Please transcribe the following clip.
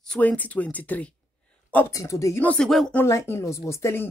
2023 up till today. You know, say when online in-laws was telling